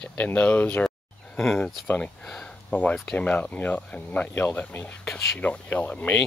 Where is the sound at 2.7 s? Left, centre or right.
Left.